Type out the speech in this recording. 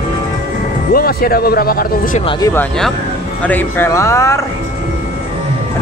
Gue masih ada beberapa kartu fusion lagi banyak. Ada Impeller,